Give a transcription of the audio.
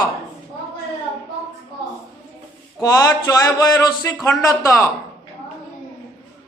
ক চয় বয় রস্যি খণ্ডত।